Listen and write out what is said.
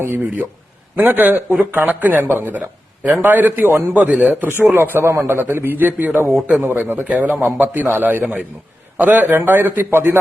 ഈ വീഡിയോ. നിങ്ങൾക്ക് ഒരു കണക്ക് ഞാൻ പറഞ്ഞു തരാം. 2009 തൃശൂർ ലോക്സഭാ മണ്ഡലത്തിൽ BJPയുടെ വോട്ട് എന്ന് പറയുന്നത് കേവലം 54,000 ആയിരുന്നു. അത് 2014